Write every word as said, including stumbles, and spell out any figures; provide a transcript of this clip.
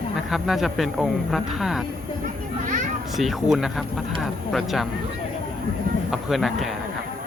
นะครับ น่าจะเป็นองค์พระธาตุ ศรีคูณนะครับ พระธาตุประจำ อำเภอนาแกนะครับ